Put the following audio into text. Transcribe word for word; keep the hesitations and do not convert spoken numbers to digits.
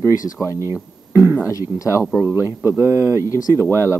Grease is quite new, as you can tell probably, but the you can see the wear level.